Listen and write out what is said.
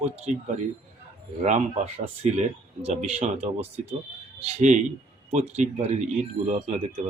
পৈতৃক বাড়ি রামপাশা সিলেট, যা বিশ্বনাথে অবস্থিত, সেই পৈতৃক বাড়ির ইটগুলো আপনারা দেখতে।